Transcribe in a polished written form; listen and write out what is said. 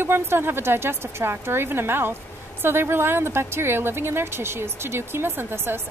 Tubeworms don't have a digestive tract or even a mouth, so they rely on the bacteria living in their tissues to do chemosynthesis